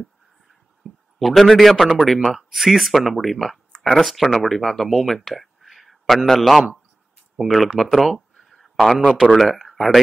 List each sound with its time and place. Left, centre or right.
0.0 s a sound: centre
2.2 s a man's voice: centre
9.0 s a man's voice: centre
9.4 s speech: centre